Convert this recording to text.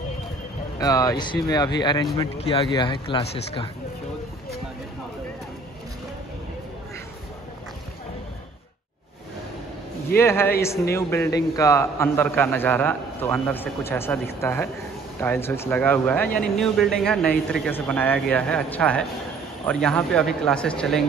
इसी में अभी अरेंजमेंट किया गया है क्लासेस का। ये है इस न्यू बिल्डिंग का अंदर का नज़ारा। तो अंदर से कुछ ऐसा दिखता है, टाइल्स वाइल्स लगा हुआ है, यानी न्यू बिल्डिंग है, नई तरीके से बनाया गया है, अच्छा है। और यहाँ पे अभी क्लासेस चलेंगी।